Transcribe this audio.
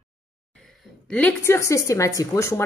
Lecture systématique، واش هما؟